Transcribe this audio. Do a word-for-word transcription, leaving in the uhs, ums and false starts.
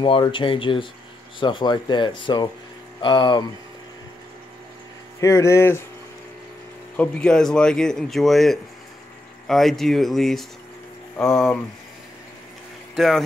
Water changes, stuff like that. So um, here it is. Hope you guys like it, enjoy it. I do at least. Um, down